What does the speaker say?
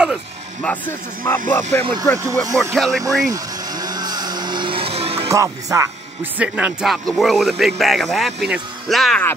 Brothers, my sisters, my blood family, Gretchen Whitmore, Kelly Breen. Coffee's hot. We're sitting on top of the world with a big bag of happiness live.